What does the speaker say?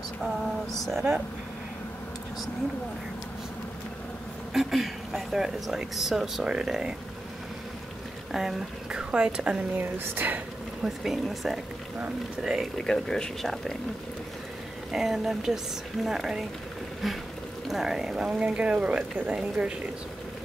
It's all set up. Just need water. My throat is like so sore today. I'm quite unamused with being sick. Today we go grocery shopping and I'm just not ready. Not ready, but I'm gonna get over with because I need groceries.